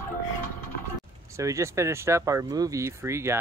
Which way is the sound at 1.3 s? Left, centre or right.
Centre.